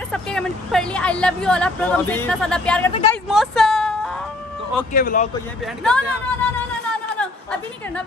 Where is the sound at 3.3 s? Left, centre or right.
Centre.